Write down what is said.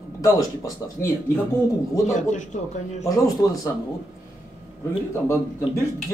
Галочки поставьте. Нет, никакого Гугла. Вот, вот, Нет, ты что, конечно. Пожалуйста, вот это самое. Вот, провели там, берешь.